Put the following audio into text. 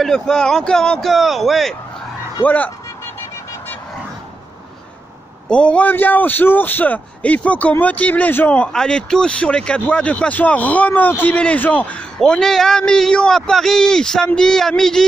De phare, encore, encore, ouais, voilà. On revient aux sources et il faut qu'on motive les gens. Allez tous sur les quatre voies de façon à remotiver les gens. On est 1 million à Paris, samedi à midi.